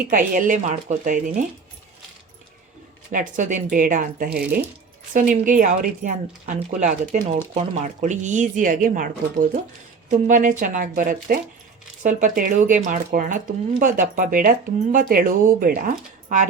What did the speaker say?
ಕೈಯಲ್ಲೇ ಮಾಡ್ಕೋತಾ ಇದ್ದೀನಿ, ಲಟ್ಸೋದೇನು ಬೇಡ ಅಂತ ಹೇಳಿ. ಸೊ ನಿಮಗೆ ಯಾವ ರೀತಿ ಅನುಕೂಲ ಆಗುತ್ತೆ ನೋಡ್ಕೊಂಡು ಮಾಡ್ಕೊಳ್ಳಿ. ಈಸಿಯಾಗಿ ಮಾಡ್ಕೋಬೋದು, ತುಂಬಾ ಚೆನ್ನಾಗಿ ಬರುತ್ತೆ. ಸ್ವಲ್ಪ ತೆಳುಗೆ ಮಾಡ್ಕೊಳ್ಳೋಣ, ತುಂಬ ದಪ್ಪ ಬೇಡ, ತುಂಬ ತೆಳುವು ಬೇಡ. ಆ.